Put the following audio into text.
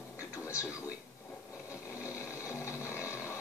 Que tout va se jouer.